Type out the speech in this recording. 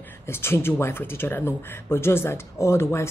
exchanging wife with each other. No, but just that all the wives.